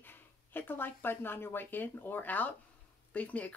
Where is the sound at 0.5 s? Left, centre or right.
Left.